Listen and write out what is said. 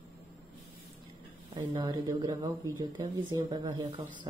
Aí na hora de eu gravar o vídeo, até a vizinha vai varrer a calçada.